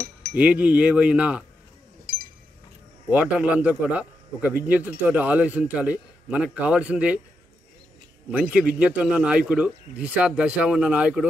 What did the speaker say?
ఏది ఏవైనా ఓటర్లందరూ కూడా ఒక విజ్ఞతతో ఆలోచించాలి. మనకు కావాల్సింది మంచి విజ్ఞత ఉన్న నాయకుడు, దిశ దశ ఉన్న నాయకుడు.